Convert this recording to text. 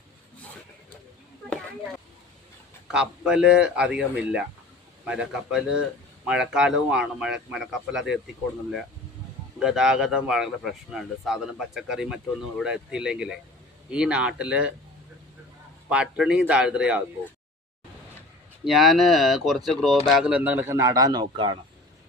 കപ്പൽ അധികമില്ല. മരക്കപ്പൽ മഴക്കാലവുമാണ്. മരക്കപ്പൽ അത് എത്തിക്കൊള്ളുന്നില്ല. ഗതാഗതം വളരെ പ്രശ്നമുണ്ട്. സാധനം പച്ചക്കറി മറ്റൊന്നും ഇവിടെ എത്തിയില്ലെങ്കിലേ ഈ നാട്ടിൽ പട്ടിണി ദാരിദ്ര്യമാകും. ഞാൻ കുറച്ച് ഗ്രോ ബാഗിൽ എന്തെങ്കിലുമൊക്കെ നടാൻ നോക്കുകയാണ്.